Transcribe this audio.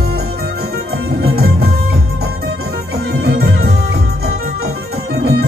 (no speech)